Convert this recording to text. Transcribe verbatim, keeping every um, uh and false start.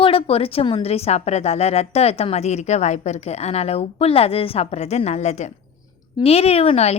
உப்போட பொரிச்ச முந்திரி சாப்பிட்றதால ரத்த அழுத்தம் அதிகரிக்க வாய்ப்பு இருக்குது. அதனால் உப்பு இல்லாதது சாப்பிட்றது நல்லது. நீரிழிவு நோயாளிகள்.